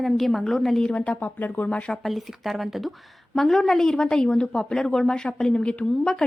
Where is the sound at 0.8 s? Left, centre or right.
Left.